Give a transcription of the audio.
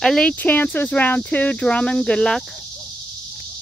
Elite chances round 2, Drummond, good luck.